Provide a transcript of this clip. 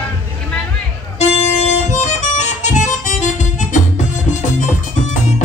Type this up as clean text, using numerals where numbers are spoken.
Emanuel.